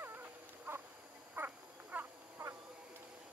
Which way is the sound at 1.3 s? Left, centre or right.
Right.